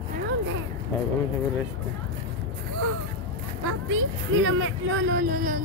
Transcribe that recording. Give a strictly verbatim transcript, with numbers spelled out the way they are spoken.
¿A dónde? A ver, vamos a ver este. Papi, mira, me- no, no, no, no.